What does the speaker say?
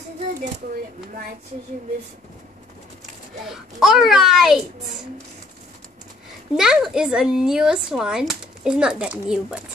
Decorate my squishy with like. Alright. Now is a newest one. It's not that new, but.